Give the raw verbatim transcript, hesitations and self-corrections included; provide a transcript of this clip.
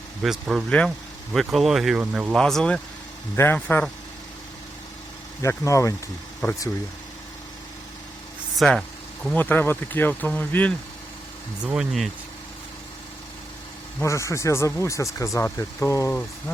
Без проблем. В екологію не влазили. Демпфер як новенький працює. Все. Кому треба такий автомобіль, дзвоніть. Може, щось я забувся сказати, то.